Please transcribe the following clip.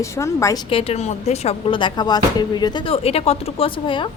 22 ক্যারেটের মধ্যে সবগুলো দেখাবো আজকের ভিডিওতে। তো এটা কতটুকু আছে ভাইয়া?